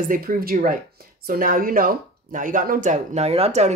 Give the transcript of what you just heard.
They proved you right. So now you know. Now you got no doubt. Now you're not doubting.